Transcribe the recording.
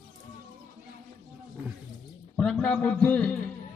પ્રજ્ઞા બુદ્ધિ.